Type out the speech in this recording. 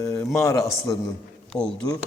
Mağara aslanının olduğu.